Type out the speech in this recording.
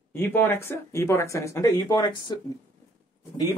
E power x, e power x అనేసి, అంటే e power x d.